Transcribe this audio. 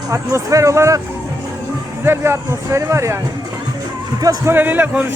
Atmosfer olarak güzel bir atmosferi var yani. Birkaç Koreliyle konuştum.